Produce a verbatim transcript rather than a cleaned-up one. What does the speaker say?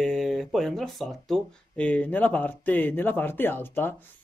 Poi andrà fatto eh, nella parte, nella parte alta.